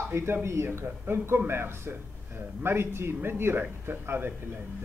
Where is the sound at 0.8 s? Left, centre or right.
Right.